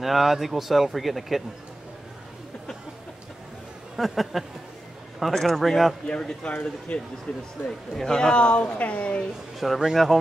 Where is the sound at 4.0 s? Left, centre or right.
Centre.